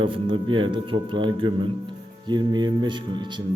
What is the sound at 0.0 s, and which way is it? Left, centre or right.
A man's voice, right.